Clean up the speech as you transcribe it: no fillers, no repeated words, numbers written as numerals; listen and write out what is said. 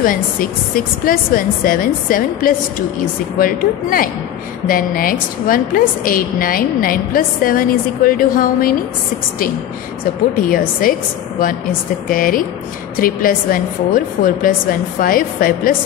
1 6, 6 plus 1 7, 7 plus 2 is equal to 9. Then next 1 plus 8 9, 9 plus 7 is equal to how many? 16. So put here 6, 1 is the carry, 3 plus 1 4, 4 plus 1 5, 5 plus